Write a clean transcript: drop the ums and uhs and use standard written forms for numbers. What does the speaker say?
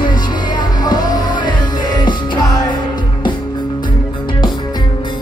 Sich wie an Unendlichkeit.